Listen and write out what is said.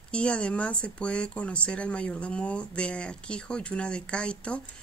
Y además se puede conocer al mayordomo de Akiho, Yuna de Kaito.